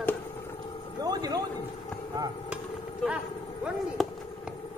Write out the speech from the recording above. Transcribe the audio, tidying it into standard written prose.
Loji, loji. Ondi.